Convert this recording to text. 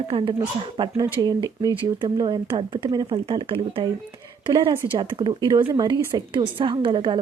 కాండను పఠనం చేయండి. మీ జీవితంలో ఎంతో అద్భుతమైన ఫలితాలు కలుగుతాయి. తులారాశి జాతకులు ఈరోజు మరీ శక్తి ఉత్సాహం కలగాల.